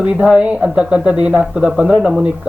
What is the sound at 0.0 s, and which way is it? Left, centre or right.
Speech, centre.